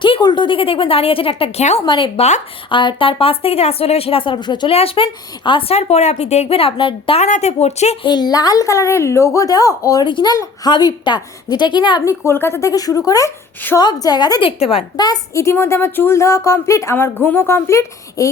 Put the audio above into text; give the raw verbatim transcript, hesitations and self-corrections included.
ঠিক উল্টো দিকে দেখবেন দাঁড়িয়ে আছেন একটা ঘেঁও মানে বাঘ, আর তার পাশ থেকে যে রাস্তা চলে গেছে সেই রাস্তার আপনি চলে আসবেন। আসার পরে আপনি দেখবেন আপনার ডান হাতে পড়ছে এই লাল কালারের লোগো দেওয়া অরিজিনাল হাবিবটা, যেটা কিনা আপনি কলকাতা থেকে শুরু করে সব জায়গাতে দেখতে পান। ব্যাস, ইতিমধ্যে আমার চুল ধোয়া কমপ্লিট, আমার ঘুমও কমপ্লিট। এই।